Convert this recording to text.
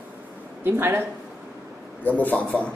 點睇咧？有冇犯法？